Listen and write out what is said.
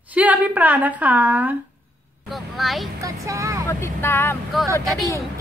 เชื่อพี่ปลานะคะ กดไลค์ กดแชร์ กดติดตาม กดกระดิ่ง